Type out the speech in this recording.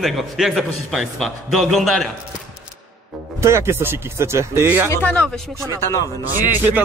Jak zaprosić państwa do oglądania? To jakie sosiki chcecie? Śmietanowy, śmietanowy. Śmietanowy, no. Nie,